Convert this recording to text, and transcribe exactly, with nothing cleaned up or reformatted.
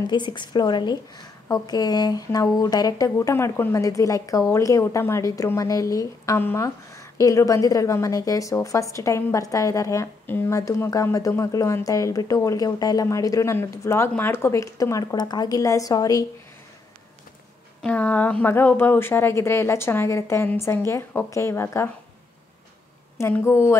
ಬಂದ್ವಿ six ಫ್ಲೋರಲ್ಲಿ. Okay, ನಾವು ಡೈರೆಕ್ಟಾಗಿ ಊಟ ಮಾಡ್ಕೊಂಡು ಬಂದಿದ್ವಿ. ಲೈಕ್ ಹೋಳಿಗೆ ಊಟ ಮಾಡಿದರು ಮನೆಯಲ್ಲಿ ಅಮ್ಮ, ಎಲ್ಲರೂ ಬಂದಿದ್ರಲ್ವ ಮನೆಗೆ. So first time ಬರ್ತಾ ಇದ್ದಾರೆ ಮದುಮಗ ಮದುಮಗಳು ಅಂತ ಹೇಳ್ಬಿಟ್ಟು ಹೋಳಿಗೆ ಊಟ ಎಲ್ಲ ಮಾಡಿದರು. ನಾನು ವ್ಲಾಗ್ ಮಾಡ್ಕೋಬೇಕಿತ್ತು, ಮಾಡ್ಕೊಳಕ್ಕಾಗಿಲ್ಲ, ಸಾರಿ. ಮಗ ಒಬ್ಬ ಹುಷಾರಾಗಿದ್ದರೆ ಎಲ್ಲ ಚೆನ್ನಾಗಿರುತ್ತೆ ಅನ್ಸಂಗೆ. ಓಕೆ, ಇವಾಗ ನನಗೂ.